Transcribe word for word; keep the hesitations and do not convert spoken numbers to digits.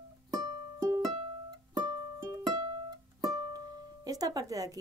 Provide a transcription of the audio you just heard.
Esta parte de aquí.